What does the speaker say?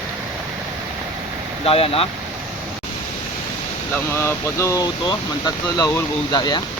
जाऊया ना. पजवतो म्हणतात, चल लहूर बघू जाऊया.